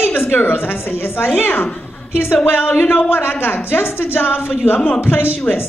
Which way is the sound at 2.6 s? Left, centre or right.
Left.